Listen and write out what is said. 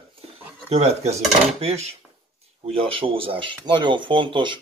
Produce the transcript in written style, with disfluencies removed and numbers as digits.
Következő lépés, ugye a sózás. Nagyon fontos,